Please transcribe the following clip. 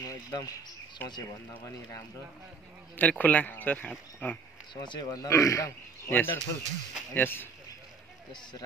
एकदम सोचे भन्दा पनि राम्रो। अलिक खुला सर हात। सोचे भन्दा पनि एकदम वन्डरफुल। यस।